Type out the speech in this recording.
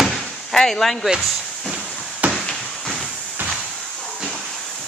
Hey, language.